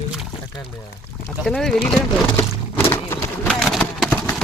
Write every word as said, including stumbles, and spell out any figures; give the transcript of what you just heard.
அத்தனை வெளியில தான் போயிருக்கு.